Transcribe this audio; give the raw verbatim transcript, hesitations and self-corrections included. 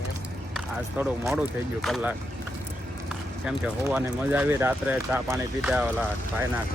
આજ થોડુંક મોડું થઈ ગયું કલાક, કેમ કે હોવાની મજા આવી. રાત્રે ચા પાણી પીધા ઓલા ભાઈના.